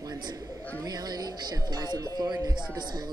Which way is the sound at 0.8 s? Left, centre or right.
Right.